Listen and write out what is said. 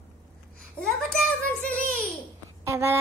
לא בטלפון שלי! אבל.